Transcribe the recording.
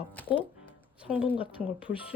갖고 성분 같은 걸 볼 수.